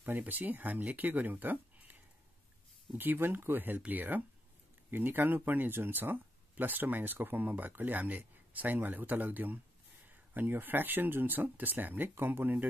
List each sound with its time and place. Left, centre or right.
0.0 s speech: right
3.0 s speech: right